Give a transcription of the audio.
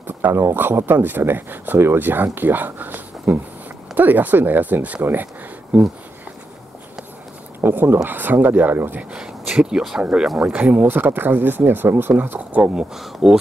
変わったんでしたね。そういう自販機が。うん。ただ安いのは安いんですけどね。うん。もう今度はサンガリアがありますね。チェリオサンガリア、もういかにも大阪って感じですね。それもそのはず、ここはもう大